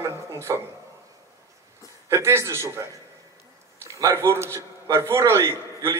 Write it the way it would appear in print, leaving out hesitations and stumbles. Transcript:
Ontvangen. Het is dus zover. Maar vooraleer jullie